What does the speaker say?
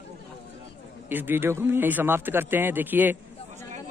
इस वीडियो को हम यहीं समाप्त करते हैं। देखिए।